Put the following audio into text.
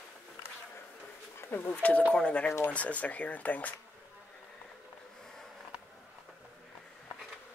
I'm going to move to the corner that everyone says they're hearing things.